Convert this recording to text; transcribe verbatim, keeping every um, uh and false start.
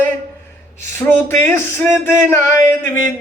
শ্রুতি স্মৃতি নাই।